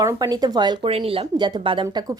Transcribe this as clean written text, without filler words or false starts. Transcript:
গরম পানিতে বয়েল করে নিলাম যাতে বাদামটা খুব